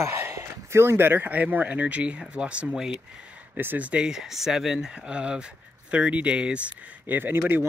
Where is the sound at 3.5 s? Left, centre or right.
Right.